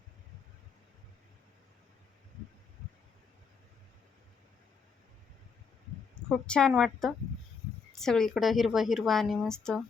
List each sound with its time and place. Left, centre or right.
6.2 s speech: centre